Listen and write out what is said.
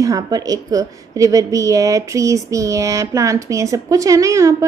यहाँ पर एक रिवर भी है, ट्रीज भी हैं, प्लांट भी हैं, सब कुछ है ना यहाँ पर।